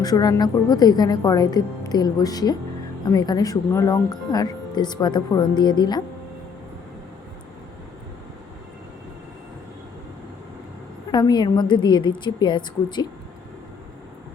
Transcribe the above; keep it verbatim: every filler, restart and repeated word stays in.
মাংস রান্না করব, তো এখানে কড়াইতে তেল বসিয়ে আমি এখানে শুকনো লঙ্কা আর তেজপাতা ফোড়ন দিয়ে দিলাম। আর আমি এর মধ্যে দিয়ে দিচ্ছি পেঁয়াজ কুচি।